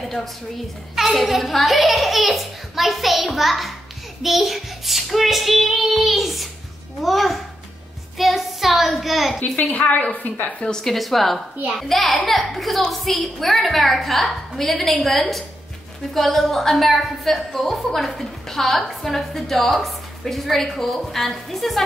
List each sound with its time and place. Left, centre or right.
0.0 s a sound: centre
0.9 s a woman's voice: centre
9.7 s a woman's voice: left
10.8 s speech: centre